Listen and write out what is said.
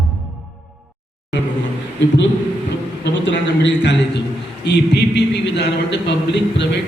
ఇప్పుడు ప్రభుత్వ రంగ మెడికల్ కాలేజీలు. ఈ పీపీపీ విధానం అంటే పబ్లిక్ ప్రైవేట్.